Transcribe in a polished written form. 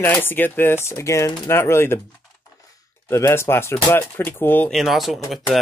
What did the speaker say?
Nice to get this. Again, not really the best blaster, but pretty cool. And also went with the